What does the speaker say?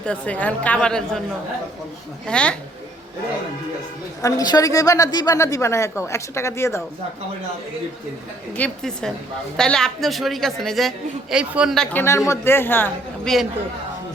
আছে এখন কাবারের জন্য। হ্যাঁ, আমি কি শরিক হইবা না দিবা না দিবা না? হ্যাঁ কও, 100 টাকা দিয়ে দাও, গিফট দিচ্ছেন। তাহলে আপনিও শরিক আছেন। এই যে এই ফোনটা কেনার মধ্যে, হ্যাঁ বিএনপি।